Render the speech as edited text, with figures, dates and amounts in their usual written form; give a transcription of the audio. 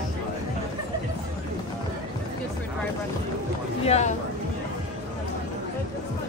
Good for dry brushing. Yeah.